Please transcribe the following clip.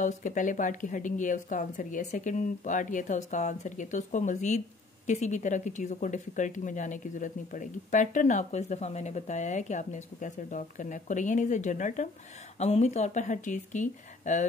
उसके पहले पार्ट की हेडिंग ये है, उसका आंसर ये है, सेकंड पार्ट ये था, उसका आंसर ये, तो उसको मजीद किसी भी तरह की चीज़ों को डिफ़िकल्टी में जाने की ज़रूरत नहीं पड़ेगी। पैटर्न आपको इस दफ़ा मैंने बताया है कि आपने इसको कैसे अडॉप्ट करना है। Corrosion is a general term, अमूमी तौर पर हर चीज़ की।